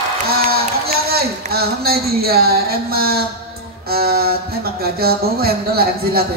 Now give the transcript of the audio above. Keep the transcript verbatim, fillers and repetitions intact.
À, anh Giang ơi, à, hôm nay thì à, em à, à, thay mặt cho bố của em đó là em xê La Thủy.